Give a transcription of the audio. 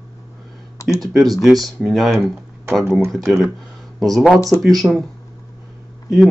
И теперь здесь меняем, как бы мы хотели называться, пишем. И